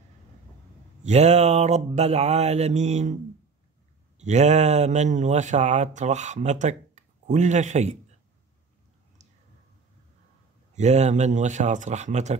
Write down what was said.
يا رب العالمين، يا من وسعت رحمتك كل شيء، يا من وسعت رحمتك.